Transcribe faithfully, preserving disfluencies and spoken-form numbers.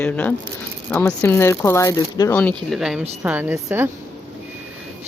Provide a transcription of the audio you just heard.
Ürün. Ama simleri kolay dökülür. on iki liraymış tanesi.